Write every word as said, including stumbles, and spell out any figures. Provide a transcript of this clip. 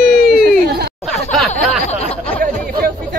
You gotta do your filthy.